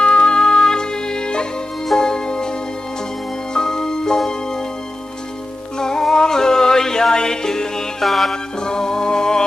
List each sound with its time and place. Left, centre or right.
0.0 s music: left
5.7 s music: left
8.0 s music: centre
8.3 s music: left